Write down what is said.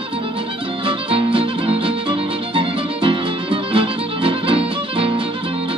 (no speech)